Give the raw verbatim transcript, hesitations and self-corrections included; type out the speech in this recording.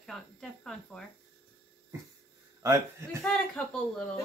DEFCON four. I We've had a couple little.